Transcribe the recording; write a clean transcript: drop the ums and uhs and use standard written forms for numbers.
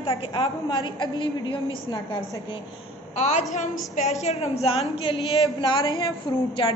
ताकि आप हमारी अगली वीडियो मिस ना कर सकें। आज हम स्पेशल रमज़ान के लिए बना रहे हैं फ्रूट चाट।